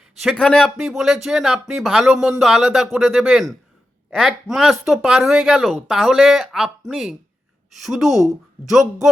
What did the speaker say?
সেখানে আপনি বলেছেন আপনি ভালো মন্দ আলাদা করে দেবেন। এক মাস তো পার হয়ে গেল, তাহলে আপনি শুধু যোগ্য।